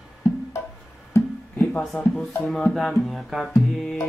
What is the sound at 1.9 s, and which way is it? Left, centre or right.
Speech, centre.